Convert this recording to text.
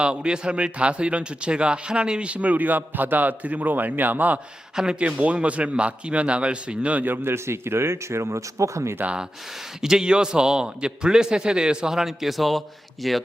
우리의 삶을 다스리는 주체가 하나님이심을 우리가 받아들임으로 말미암아 하나님께 모든 것을 맡기며 나갈 수 있는 여러분 될 수 있기를 주의 이름으로 축복합니다. 이제 이어서 이제 블레셋에 대해서 하나님께서 이제